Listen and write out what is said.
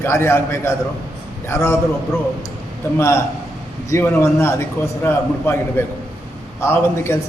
ಕಾರ್ಯ ಆಗಬೇಕಾದರೂ ಯಾರಾದರೂ ಒಬ್ಬರು ತಮ್ಮ ಜೀವನವನ್ನು ಅದಕ್ಕೋಸ್ಕರ ಮುಡುಪಾಗಿಡಬೇಕು. ಆ ಒಂದು ಕೆಲಸ.